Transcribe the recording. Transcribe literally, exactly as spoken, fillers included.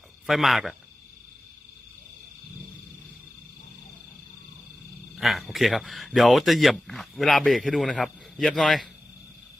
ไฟหมากอะ อ่าโอเคครับ เดี๋ยวจะเหยียบเวลาเบรกให้ดูนะครับ เหยียบหน่อย